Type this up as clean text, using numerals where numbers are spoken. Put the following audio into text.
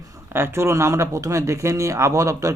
চলুন আমরা প্রথমে দেখে নিই আবহাওয়া দপ্তর।